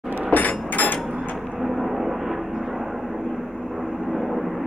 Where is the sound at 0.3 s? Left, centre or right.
Left.